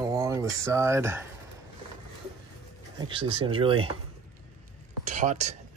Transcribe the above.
Along the side, actually seems really taut.